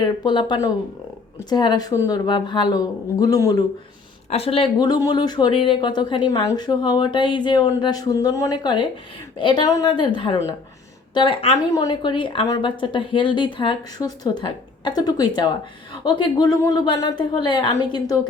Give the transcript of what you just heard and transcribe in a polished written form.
পোলাপানও চেহারা সুন্দর বা ভালো, গুলুমুলু। আসলে গুলুমুলু শরীরে কতখানি মাংস হওয়াটাই যে ওনারা সুন্দর মনে করে, এটা ওনাদের ধারণা। তবে আমি মনে করি আমার বাচ্চাটা হেলদি থাক, সুস্থ থাক, এতটুকুই চাওয়া। ওকে গুলুমুলু বানাতে হলে আমি কিন্তু ওকে